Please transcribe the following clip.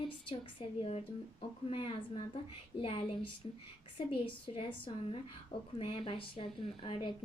Hepsi çok seviyordum. Okuma yazmada ilerlemiştim. Kısa bir süre sonra okumaya başladım. Öğretmenim.